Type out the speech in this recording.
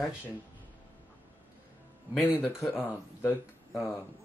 Mainly the